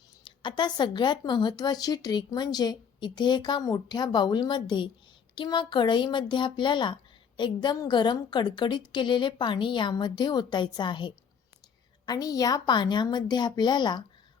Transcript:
आता सगळ्यात महत्त्वाची ट्रिक म्हणजे इथे एका मोठ्या बाऊलमध्ये किंवा कढईमध्ये आपल्याला एकदम गरम कडकडीत केलेले पाणी यामध्ये ओतायचं आहे आणि या पाण्यामध्ये आपल्याला